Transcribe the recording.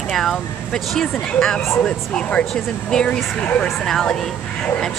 Now, but she is an absolute sweetheart. She has a very sweet personality, and